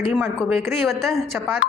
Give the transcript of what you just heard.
Ready ಮಾಡ್ಕೋಬೇಕ್ರಿ. ಇವತ್ತು ಚಪಾತಿ.